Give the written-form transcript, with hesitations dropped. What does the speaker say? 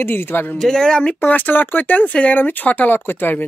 দিয়ে দিতে পারবেন। যে জায়গায় আপনি 5টা লট করতেন সেই জায়গায় আপনি 6টা লট করতে পারবেন।